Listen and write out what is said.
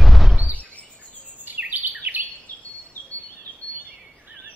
(no speech)